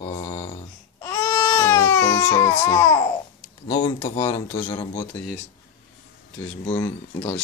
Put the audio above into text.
Получается, по новым товарам тоже работа есть. То есть будем дальше.